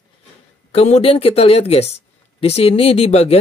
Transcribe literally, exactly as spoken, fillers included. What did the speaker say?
Kemudian kita lihat guys, di sini di bagian